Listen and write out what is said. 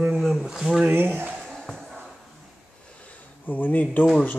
Room number 3. Well, we need doors.